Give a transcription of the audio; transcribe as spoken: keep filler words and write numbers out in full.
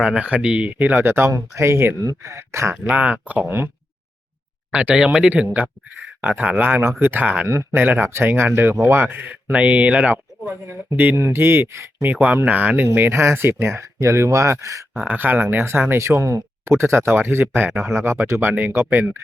ราณคดีที่เราจะต้องให้เห็นฐานรากของ อาจจะยังไม่ได้ถึงกับ อ่าฐานรากเนาะคือฐานในระดับใช้งานเดิมเพราะว่าในระดับ ดินที่มีความหนาหนึ่งเมตรห้าสิบเนี่ยอย่าลืมว่าอ่าอาคารหลังเนี้ยสร้างในช่วงพุทธศตวรรษที่ สิบแปดเนาะแล้วก็ปัจจุบันเองก็เป็น